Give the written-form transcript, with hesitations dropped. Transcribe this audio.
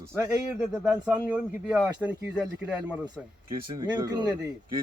Ve Eğirdir'de ben sanmıyorum ki bir ağaçtan 250 kilo elma alınsın. Mümkün Kesinlikle doğru. ne değil.